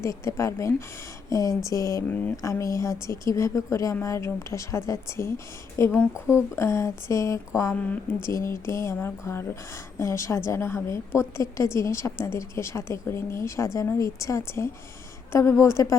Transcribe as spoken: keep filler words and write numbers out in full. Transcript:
দেখতে পারবেন যে আমি হচ্ছে কিভাবে করে আমার রুমটা সাজাচ্ছি এবং খুব হচ্ছে কম জিনিস দিয়ে আমার ঘর সাজানো হবে। প্রত্যেকটা জিনিস আপনাদেরকে সাথে করে নিয়ে সাজানোর ইচ্ছা আছে, তবে বলতে পার।